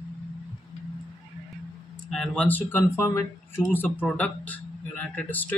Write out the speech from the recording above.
And once you confirm it, choose the product United States.